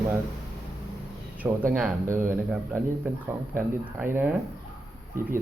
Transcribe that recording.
มา โชว์ตั้งงานเลยนะครับ อันนี้เป็นของแผ่นดินไทยนะ พี่ๆ